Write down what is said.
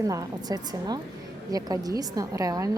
Оце ціна, яка дійсно реально.